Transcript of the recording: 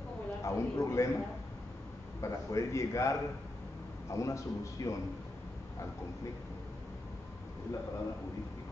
A un problema para poder llegar a una solución al conflicto. Es la palabra jurídico.